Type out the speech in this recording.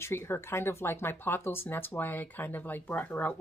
Treat her kind of like my pothos, and that's why I kind of like brought her out.